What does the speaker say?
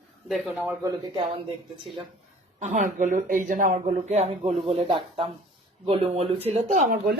দেখুন আমার গোলুকে কেমন দেখতে ছিল। আমার গোলু, এই জন্য আমার গোলুকে আমি গোলু বলে ডাকতাম। গোলু মলু ছিল তো আমার গোলু।